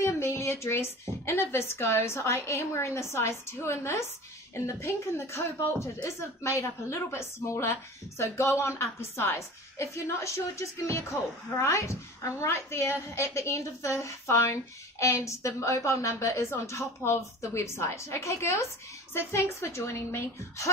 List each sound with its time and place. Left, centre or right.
0.0 s a woman's voice: left